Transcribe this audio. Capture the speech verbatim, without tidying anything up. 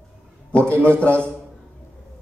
Porque en nuestras